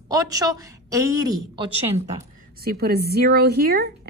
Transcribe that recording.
Ocho, 80, ochenta. So you put a 0 here.